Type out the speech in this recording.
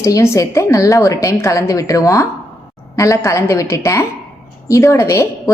சேர்த்து நல்லா ஒரு டைம் கலந்து விட்டுருவோம். நல்லா கலந்து விட்டுட்டேன். இதோடவே